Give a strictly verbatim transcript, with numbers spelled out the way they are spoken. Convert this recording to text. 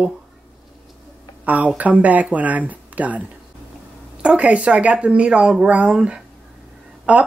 I'll come back when I'm done. Okay, so I got the meat all ground up.